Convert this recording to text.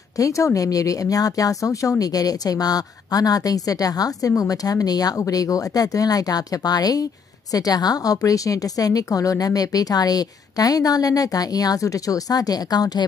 ထိန်းချုပ်နယ်မြေတွေအများအပြားဆုံးရှုံးနေခဲ့တဲ့အချိန်မှာ အာဏာသိမ်းစစ်တပ်ဟာ စစ်မှုမထမ်းမနေရဥပဒေကိုအသက်သွင်းလိုက်တာဖြစ်ပါတယ်။ စစ်တပ်ဟာ Operation 10နှစ်ခွန်လို့နာမည်ပေးထားတဲ့ တိုင်းရင်းသားလက်နက်ကိုင်အင်အားစုတချို့စတင်အကောင့်ထဲ